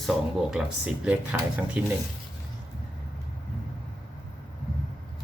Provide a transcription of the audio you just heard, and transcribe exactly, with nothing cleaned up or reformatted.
สองบวกหลักสิบเลขท้ายครั้งที่หนึ่ง